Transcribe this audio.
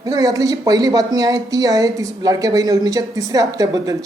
मित्रांनो, यातली जी पहिली बातमी आहे ती आहे ती लाडक्या बहीण योजनेच्या तिसऱ्या हप्त्याबद्दलची.